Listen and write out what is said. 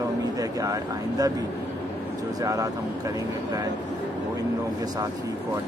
उम्मीद है कि आइंदा भी जो ज़ियारात हम करेंगे प्लान, वो इन लोगों के साथ ही।